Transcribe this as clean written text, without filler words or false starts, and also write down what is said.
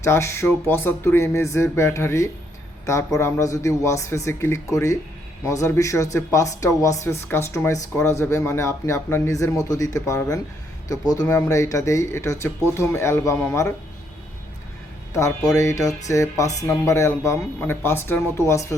475 এমএএইচের battery. তারপর আমরা যদি ওয়াচ ফেসে ক্লিক করি, মজার বিষয় হচ্ছে 5টা watch face customise করা যাবে, মানে আপনি আপনার নিজের মতো দিতে পারবেন। তো প্রথমে আমরা এটা দেই, এটা হচ্ছে প্রথম অ্যালবাম আমার। তারপরে এটা হচ্ছে 5 নাম্বার অ্যালবাম, মানে 5টার মতো ওয়াচ ফেস।